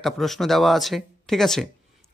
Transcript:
একটা প্রশ্ন দেওয়া আছে, ঠিক আছে।